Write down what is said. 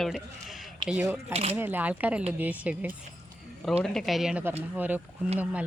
അവിടെ. അയ്യോ, അങ്ങനെയല്ല, ആൾക്കാരല്ല ഉദ്ദേശിച്ചത്. റോഡിന്റെ കാര്യമാണ് പറഞ്ഞത്. ഓരോ കുന്നും മല.